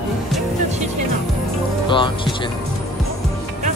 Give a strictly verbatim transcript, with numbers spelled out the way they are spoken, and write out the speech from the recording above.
就七千啊。对啊，七千。